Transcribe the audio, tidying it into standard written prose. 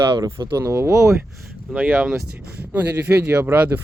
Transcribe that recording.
Таври, Фотоново Вови в наявності. Ну, дядя Феді я б радив.